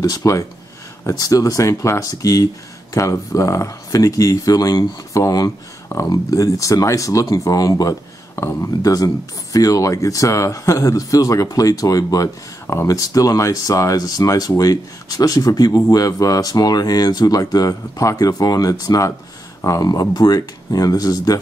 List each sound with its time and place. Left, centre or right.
0.0 s speech: left